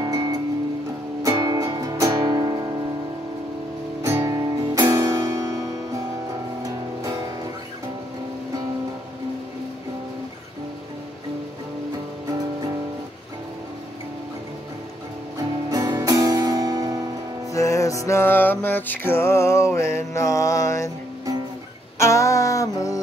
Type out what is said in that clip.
There's not much going on. I'm